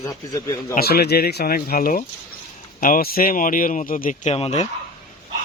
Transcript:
আসলে জেরিক্স অনেক ভালো, আর সেম অডিওর মতো দেখতে আমাদের।